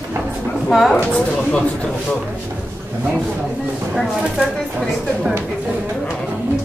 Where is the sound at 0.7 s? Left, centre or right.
Centre.